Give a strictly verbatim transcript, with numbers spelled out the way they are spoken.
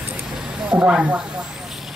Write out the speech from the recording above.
One.